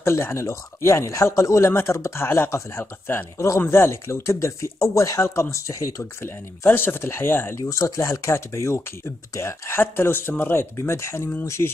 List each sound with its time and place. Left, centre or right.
0.0 s speech: left
3.3 s speech: left
6.2 s speech: left
7.5 s speech: left
10.8 s speech: left